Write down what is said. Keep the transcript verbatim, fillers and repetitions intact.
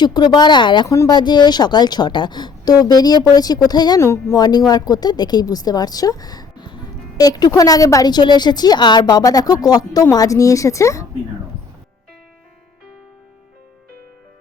শুক্রবার আর এখন বাজে সকাল ছটা। তো বেরিয়ে পড়েছি কোথায় জানো? মর্নিং ওয়াক করতে, দেখেই বুঝতে পারছো। একটুক্ষণ আগে বাড়ি চলে এসেছি। আর বাবা দেখো কত মাছ নিয়ে এসেছে।